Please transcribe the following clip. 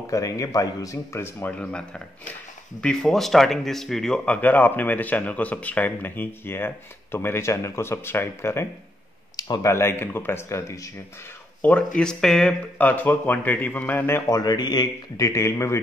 करेंगे by using prismoidal method. Before starting this video, अगर आपने मेरे चैनल को सब्सक्राइब नहीं किया है तो मेरे चैनल को सब्सक्राइब करें और बेल आइकन को प्रेस कर दीजिए। और इस पे अर्थवर्क क्वांटिटी पे मैंने ऑलरेडी एक डिटेल में